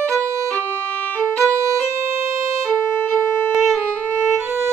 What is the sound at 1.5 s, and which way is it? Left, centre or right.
Music, right.